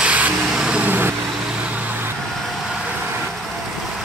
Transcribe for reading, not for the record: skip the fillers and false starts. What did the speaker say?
(no speech)